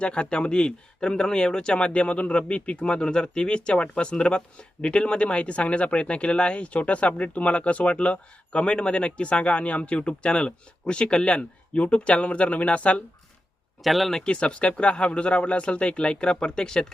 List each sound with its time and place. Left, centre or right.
0.0 s speech: left
13.8 s speech: centre
14.3 s speech: left